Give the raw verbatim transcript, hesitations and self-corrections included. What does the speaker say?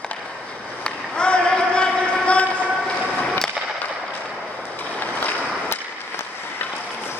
All right,